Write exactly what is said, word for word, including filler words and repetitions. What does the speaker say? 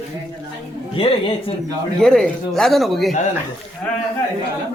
घे रे, घे, चल. घे रे, लाजा नको, घे. लाजा नको.